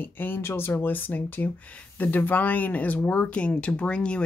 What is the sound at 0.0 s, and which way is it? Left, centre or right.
Speech, left.